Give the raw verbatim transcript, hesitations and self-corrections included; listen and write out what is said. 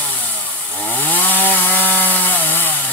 (no speech)